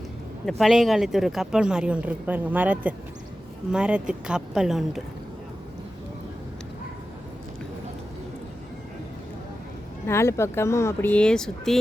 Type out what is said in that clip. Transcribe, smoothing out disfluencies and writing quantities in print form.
இந்த பழைய காலத்து ஒரு கப்பல் மாதிரி ஒன்று இருக்குது பாருங்கள், மரத்து கப்பல் ஒன்று. நாலு பக்கமும் அப்படியே சுற்றி.